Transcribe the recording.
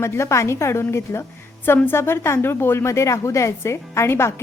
मधलं पाणी काढून घेतलं. चमचाभर तांदूळ बोलमध्ये राहू द्यायचे आणि बाकी.